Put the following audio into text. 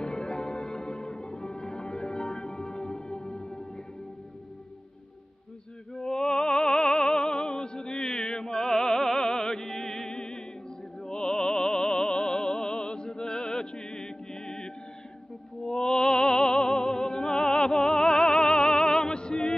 Звезды мои, звездочки, полно вам.